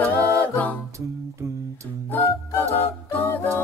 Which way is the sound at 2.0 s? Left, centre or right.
Left.